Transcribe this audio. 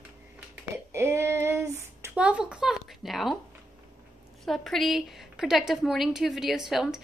It is 12 o'clock now. It's a pretty productive morning, 2 videos filmed.